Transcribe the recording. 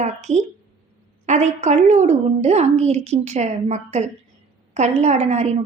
ஆக்கி அதை கல்லோடு உண்டு அங்கு இருக்கின்ற மக்கள் கல்லாடனாரின்.